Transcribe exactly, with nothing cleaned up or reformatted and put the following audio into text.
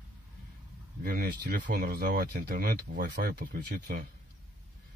Вернее, с телефона раздавать интернет, по Wi-Fi подключиться.